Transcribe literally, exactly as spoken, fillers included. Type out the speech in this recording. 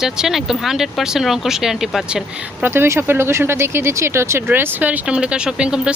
যাচ্ছেন, একদম hundred percent রংকশ guarantee পাচ্ছেন। প্রথমে শপের লোকেশনটা দেখিয়ে দিচ্ছি। এটা হচ্ছে dress fair, eastern Mallika shopping complex.